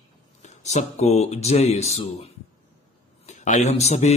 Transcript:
सबको जय यीशु। आइए हम सभी।